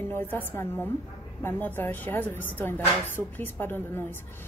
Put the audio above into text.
Noise, that's my mom, my mother. She has a visitor in the house, so please pardon the noise.